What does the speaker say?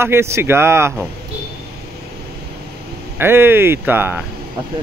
Larga esse cigarro. Eita.